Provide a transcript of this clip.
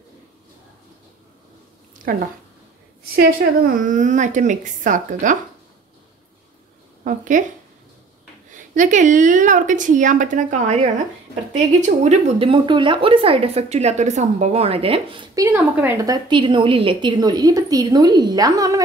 കണ്ടോ? ശേഷം അത് നന്നായിട്ട് മിക്സ് ആക്കുക. ഓക്കെ, ഇതൊക്കെ എല്ലാവർക്കും ചെയ്യാൻ പറ്റുന്ന കാര്യമാണ്. പ്രത്യേകിച്ച് ഒരു ബുദ്ധിമുട്ടുമില്ല, ഒരു സൈഡ് എഫക്റ്റും ഇല്ലാത്തൊരു സംഭവമാണിത്. പിന്നെ നമുക്ക് വേണ്ടത് തിരുനൂലില്ലേ, തിരുനൂല്. ഇനിയിപ്പോൾ തിരുനൂലില്ല എന്ന് പറഞ്ഞാൽ